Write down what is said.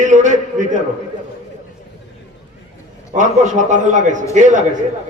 লোডে রিটার্ন অঙ্ক শতানে লাগাইছে, কে লাগাইছে?